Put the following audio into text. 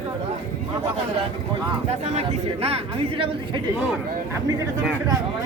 না, আমি যেটা বলছি সেটাই, আপনি যেটা চান সেটা।